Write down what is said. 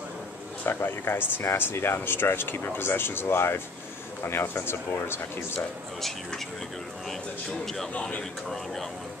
Talk about your guys' tenacity down the stretch, keeping possessions alive on the offensive boards. How key was that? That was huge. I think it was Ryan Gomes got one. I think Karan got one.